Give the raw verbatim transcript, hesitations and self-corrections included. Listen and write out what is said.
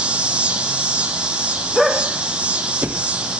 (no speech)